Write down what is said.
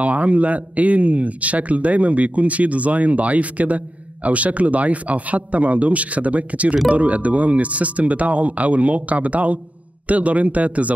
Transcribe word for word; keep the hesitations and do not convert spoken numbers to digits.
أو عامله إيه الشكل. دايما بيكون في design ضعيف كده أو شكل ضعيف، أو حتى ما عندهمش خدمات كتير يقدروا يقدموها من ال system بتاعهم أو الموقع بتاعهم، تقدر انت تزود.